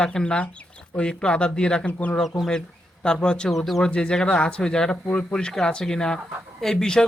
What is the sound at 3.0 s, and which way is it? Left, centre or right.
Speech, centre.